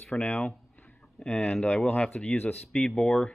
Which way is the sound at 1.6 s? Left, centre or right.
Left.